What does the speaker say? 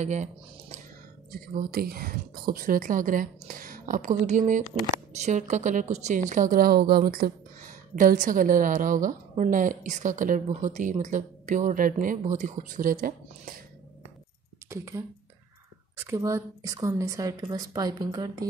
गया है, जो कि बहुत ही खूबसूरत लग रहा है। आपको वीडियो में शर्ट का कलर कुछ चेंज लग रहा होगा, मतलब डल सा कलर आ रहा होगा, वरना इसका कलर बहुत ही मतलब प्योर रेड में बहुत ही खूबसूरत है, ठीक है। उसके बाद इसको हमने साइड पे बस पाइपिंग कर दी।